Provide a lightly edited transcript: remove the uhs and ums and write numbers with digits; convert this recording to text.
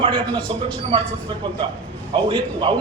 ಮಾಡಿ ಅದನ್ನ ಸಂರಕ್ಷಣೆ ಮಾಡಿಸ್ಬೇಕು ಅಂತ. ಅವ್ರು.